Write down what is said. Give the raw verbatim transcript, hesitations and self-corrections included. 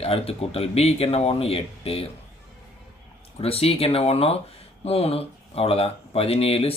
அடுத்து கூட்டல் பிக்கு என்ன போடணும்? எட்டு. அப்புறம் சிக்கு என்ன போடணும்? மூணு. அவ்வளோதான். பதினேழு.